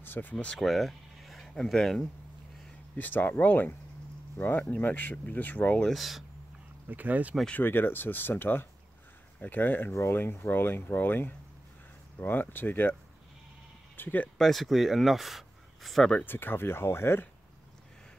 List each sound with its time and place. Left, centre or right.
0.0 s speech: left
0.6 s speech: centre
3.0 s speech: left
5.9 s speech: centre
6.9 s speech: right
7.5 s speech: left
13.9 s speech: left
14.4 s speech: centre
16.3 s speech: left